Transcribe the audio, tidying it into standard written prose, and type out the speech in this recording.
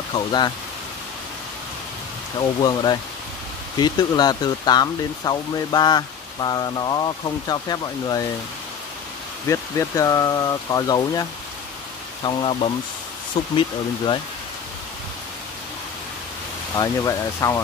Khẩu ra cái ô vuông ở đây, ký tự là từ 8 đến 63 và nó không cho phép mọi người viết có dấu nhé. Xong bấm submit ở bên dưới. Đấy, như vậy là xong rồi.